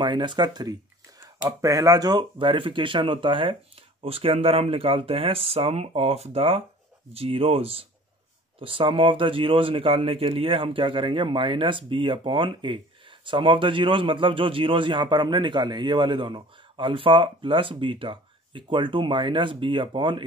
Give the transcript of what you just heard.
Minus का 3। अब पहला जो वेरिफिकेशन होता है उसके अंदर हम निकालते हैं सम of the zeros. तो sum of the zeros निकालने के लिए हम क्या करेंगे, minus b upon a। Sum of the zeros मतलब जो जीरोज यहाँ पर हमने निकाले हैं ये वाले दोनों, alpha plus beta equal to minus b upon।